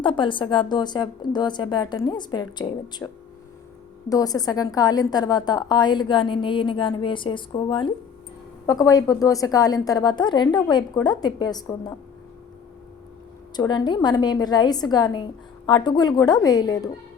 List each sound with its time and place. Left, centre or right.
0.0 s a woman's voice: left
4.1 s a woman's voice: centre
13.6 s a woman's voice: centre